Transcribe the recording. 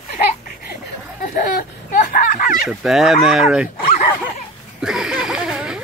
It's a bear, Mary.